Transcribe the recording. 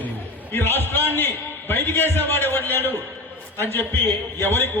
ఈ రాష్ట్రాన్ని బయటికేసేవాడు ఎవడు లేడు అని చెప్పి ఎవరికి.